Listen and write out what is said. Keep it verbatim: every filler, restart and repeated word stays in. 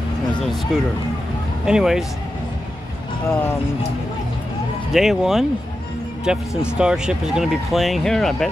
His little scooter. Anyways, um, day one, Jefferson Starship is gonna be playing here. I bet.